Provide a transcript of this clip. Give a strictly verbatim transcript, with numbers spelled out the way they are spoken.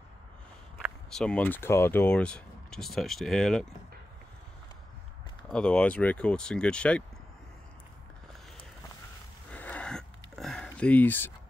Someone's car door has just touched it here, look. Otherwise, rear quarter's in good shape. These